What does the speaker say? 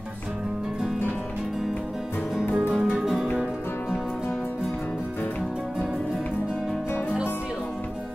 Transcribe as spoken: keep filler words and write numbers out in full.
On pedal steel.